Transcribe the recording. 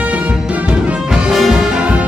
(no speech)